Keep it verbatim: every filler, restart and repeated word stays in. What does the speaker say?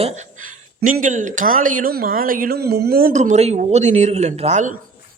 நீங்கள் காலையிலும் மாலையிலும் மும்மூன்று முறை ஓதினீர்கள் என்றால்.